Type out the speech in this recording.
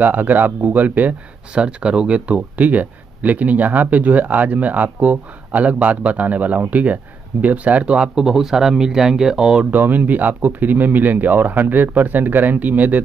अगर आप गूगल पे सर्च करोगे तो, ठीक है। लेकिन यहाँ पे जो है आज मैं आपको अलग बात बताने वाला हूँ, ठीक है। वेबसाइट तो आपको बहुत सारा मिल जाएंगे और डोमेन भी आपको फ्री में मिलेंगे और 100% गारंटी मैं देता।